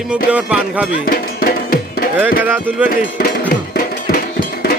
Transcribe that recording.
মুখ দিয়ে আবার পান খাবি। এ গাদা তুলবে দিস.